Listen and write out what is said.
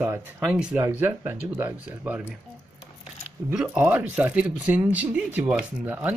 Saat. Hangisi daha güzel? Bence bu daha güzel Barbie. Öbürü ağır bir saat. Bu senin için değil ki bu aslında.